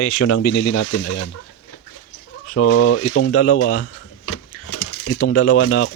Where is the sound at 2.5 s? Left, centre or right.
Left.